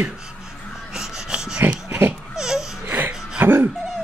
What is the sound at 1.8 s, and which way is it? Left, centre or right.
Pig, right.